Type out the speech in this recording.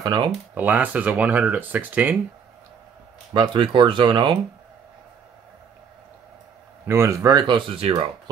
An ohm. The last is a 100 at 16, about 3/4 of an ohm. New one is very close to zero.